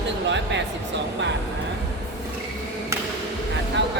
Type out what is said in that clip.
182 บาทนะ หารเท่ากัน